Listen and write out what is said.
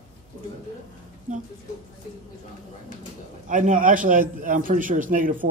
No. I know, actually, I'm pretty sure it's negative 4.